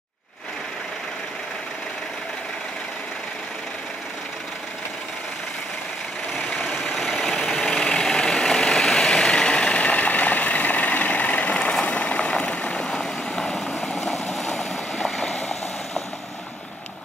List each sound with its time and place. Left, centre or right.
6.8 s vehicle: centre
14.4 s boat: centre